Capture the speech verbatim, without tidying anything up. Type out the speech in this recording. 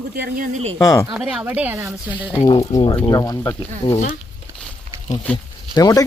കുത്തി ഇറങ്ങി വന്നില്ലേ, ആ. അവരവിടെയാ താമസിച്ചോണ്ടിരുന്നത്. ഓ ഓ ഓ ഓ ഓക്കെ. എങ്ങോട്ടേക്ക്?